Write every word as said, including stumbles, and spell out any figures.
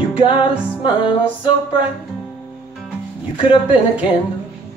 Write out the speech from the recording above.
You got a smile so bright, you could have been a candle.